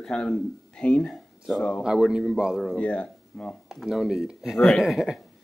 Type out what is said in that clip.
Kind of in pain. So I wouldn't even bother with them. Yeah, well. No need. Right.